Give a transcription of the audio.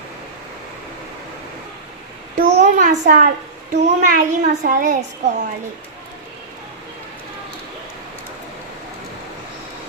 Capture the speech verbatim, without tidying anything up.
Two masala two Maggi masala వేసుకోవాలి.